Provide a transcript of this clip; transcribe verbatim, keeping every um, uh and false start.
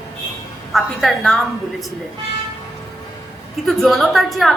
আপনি তার নাম বলেছিলেন, কিন্তু জনতার যে।